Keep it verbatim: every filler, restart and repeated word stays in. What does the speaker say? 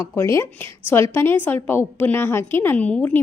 ಹಾಕ್ಕೊಳ್ಳಿ. ಸ್ವಲ್ಪನೇ ಸ್ವಲ್ಪ ಉಪ್ಪನ್ನ ಹಾಕಿ ನಾನು ಮೂರು.